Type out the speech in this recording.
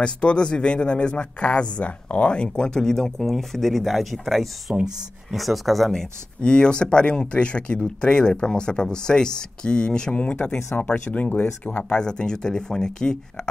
Mas todas vivendo na mesma casa, ó, enquanto lidam com infidelidade e traições em seus casamentos. E eu separei um trecho aqui do trailer para mostrar para vocês, que me chamou muita atenção a parte do inglês, que o rapaz atende o telefone aqui.